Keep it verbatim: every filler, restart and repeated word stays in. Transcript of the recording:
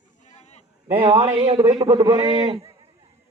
நே வானே வந்து வெயிட் போட்டு போனே.